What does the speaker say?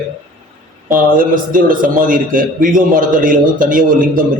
அதே மாதிரி சித்தரோட சமாதி இருக்குது. வில்வ மரத்தடியில் வந்து தனியாக ஒரு லிங்கம்.